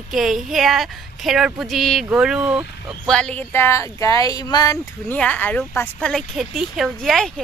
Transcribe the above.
সেয়া খেৰৰ পুঁজি, গৰু পোৱালীকেইটা, গাই ইমান ধুনীয়া আৰু পাছফালে খেতি সেউজীয়াই।